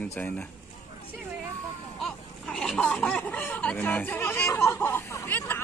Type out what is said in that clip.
China. Very nice.